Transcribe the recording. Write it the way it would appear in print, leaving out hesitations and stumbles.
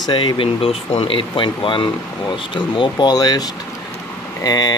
Say Windows Phone 8.1 was still more polished, and